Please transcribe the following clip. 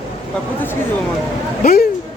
প্রায় 25 কেজি মাংস।